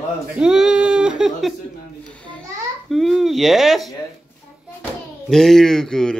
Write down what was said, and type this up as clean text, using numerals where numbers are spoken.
Ooh, yes. There you go.